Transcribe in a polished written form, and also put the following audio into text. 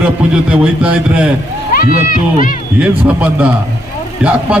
ಯಡಿಯೂರಪ್ಪನ ಜೊತೆ ಹೋಯ್ತಾ ಇದ್ರೆ ಇವತ್ತು ಏನ್ ಸಂಬಂಧ? ಯಾಕೆ?